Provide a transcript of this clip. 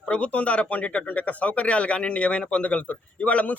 ప్రభుత్వం ద్వారా పొందేటటువంటి యొక్క సౌకర్యాలు కానివ్వండి ఏమైనా పొందగలుగుతారు. ఇవాళ.